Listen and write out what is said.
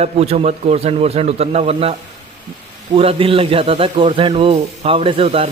पूछो मत, कोरसंड वोरसंड उतरना, वरना पूरा दिन लग जाता था कोरसंड वो फावड़े से उतार।